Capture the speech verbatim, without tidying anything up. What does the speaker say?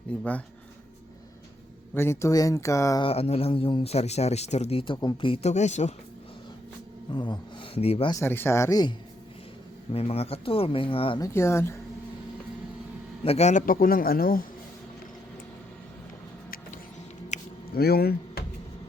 Di ba? Ganito yan ka ano lang yung sari-sari store dito, kompleto guys, oh. Oh, di ba? Sari-sari. May mga katol, may mga ano diyan. Naghanap ako ng ano, yung.